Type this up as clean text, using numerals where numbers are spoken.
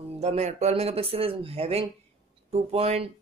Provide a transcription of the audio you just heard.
The 12 megapixel is having 2.